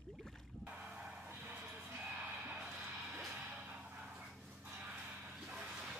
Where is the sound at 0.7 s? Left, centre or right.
Centre.